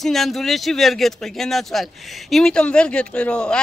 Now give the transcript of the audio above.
სინამდვილეში ვერ გეტყვი გენაცვალე. იმიტომ ვერ გეტყვი, რომ.